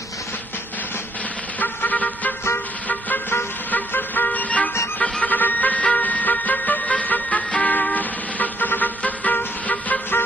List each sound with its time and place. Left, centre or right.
1.6 s vehicle: left
3.7 s music: left
5.2 s a sound: left
5.9 s music: left